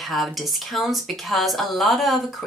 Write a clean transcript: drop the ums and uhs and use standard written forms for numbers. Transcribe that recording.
Have discounts, because a lot of